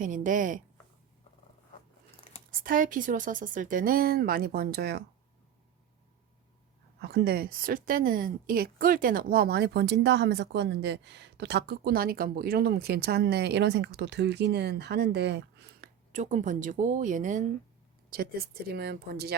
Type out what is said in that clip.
펜인데 스타일핏으로 썼었을 때는 많이 번져요. 아, 근데 쓸 때는 이게 끌 때는 와 많이 번진다 하면서 끄었는데 또 다 끄고 나니까 뭐 이 정도면 괜찮네 이런 생각도 들기는 하는데 조금 번지고 얘는 제트스트림은 번지지.